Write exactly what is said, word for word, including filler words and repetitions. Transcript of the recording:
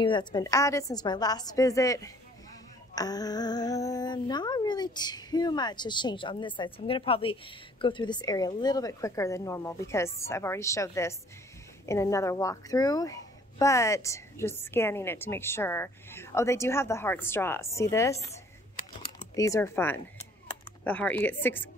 That's been added since my last visit. Um, not really too much has changed on this side, so I'm gonna probably go through this area a little bit quicker than normal because I've already showed this in another walkthrough, but just scanning it to make sure. Oh, they do have the heart straws. See this? These are fun. The heart, you get six